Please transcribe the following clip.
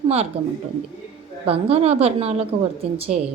మార్గం ఉంటుంది. బంగారాభరణాలకు వర్తించే.